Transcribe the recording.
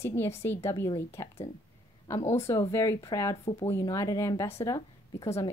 Sydney FC W League captain. I'm also a very proud Football United ambassador because I'm